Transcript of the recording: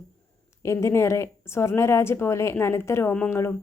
എന്തിനേറെ, സ്വർണരാജി പോലെ നനുത്ത രോമങ്ങളും.